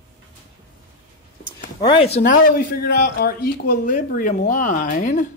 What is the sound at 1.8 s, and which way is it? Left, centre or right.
Speech, centre.